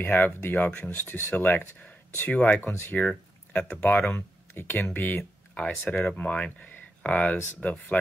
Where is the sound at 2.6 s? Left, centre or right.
Left.